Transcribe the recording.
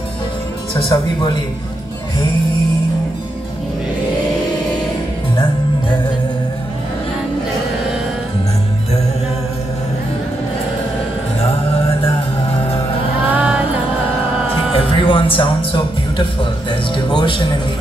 So सभी बोलिए, Hey Nanda Nanda Lala. See, everyone sounds so beautiful. There's devotion in the